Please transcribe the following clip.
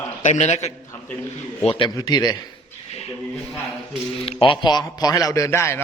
เต็มเลยนะ ทำเต็มพื้นที่เลย โอ้เต็มพื้นที่เลย จะมีข้างๆก็คือ อ๋อพอให้เราเดินได้เนอะ